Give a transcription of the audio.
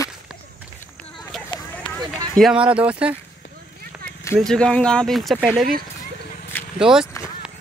ये हमारा दोस्त है, मिल चुका हूँ आप इनसे पहले भी दोस्त।